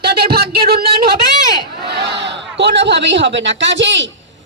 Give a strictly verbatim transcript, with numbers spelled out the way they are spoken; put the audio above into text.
তাদের ভাগ্যের উন্নয়ন হবে? কোনোভাবেই হবে না। কাজেই।